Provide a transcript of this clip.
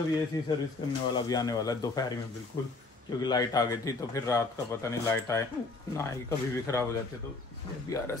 अभी AC service करने वाला भी आने वाला है दोपहर में बिल्कुल, क्योंकि लाइट आ गई थी तो फिर रात का पता नहीं लाइट आए ना आए, कभी भी ख़राब हो जाते, तो इसलिए अभी आ रहा है।